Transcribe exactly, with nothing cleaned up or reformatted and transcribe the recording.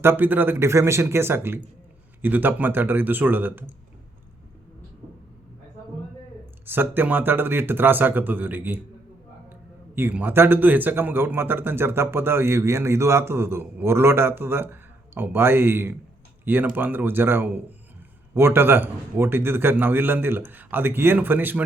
ತಪ್ಪಿದ್ರೆ ಅದಕ್ಕೆ defamation case ಹಾಕಲಿ. ಇದು ತಪ್ಪು ಮಾತಾಡ್ರೆ, ಇದು ಸುಳ್ಳದತ್ತ. ಸತ್ಯ ಮಾತಾಡಿದ್ರೆ ಇಷ್ಟು ತ್ರಾಸ ಆಕತ್ತದ ಇವರಿಗೆ. ಈಗ ಮಾತಾಡಿದ್ದು ಹೆಚ್ಚಕಮ್ಮ ಗೌಡ್ ಮಾತಾಡ್ತಾನೆ ಜರ ತಪ್ಪದ. ಈಗ ಏನು ಇದು ಆತದದು, ಓವರ್ಲೋಡ್ ಆತದ. ಅವು ಬಾಯಿ ಏನಪ್ಪ ಅಂದ್ರೆ ಜರ ಓಟದ, ಓಟ್ ಇದ್ದಿದ್ದು ಖರೆ, ನಾವು ಇಲ್ಲ ಅಂದಿಲ್ಲ. ಅದಕ್ಕೆ ಏನು ಪನಿಷ್ಮೆಂಟ್?